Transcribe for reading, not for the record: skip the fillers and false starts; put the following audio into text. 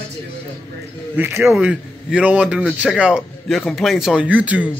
Be careful. You don't want them to check out your complaints on YouTube.